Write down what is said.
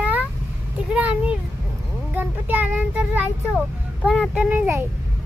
तिकडे आम्ही गणपती आल्यानंतर जायचो, पण आता नाही जायचं.